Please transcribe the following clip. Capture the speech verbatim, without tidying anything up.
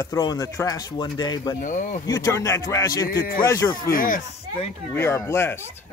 Throw in the trash one day, but No. you turn that trash into Yes, treasure food. Yes, thank you. We are God. Blessed.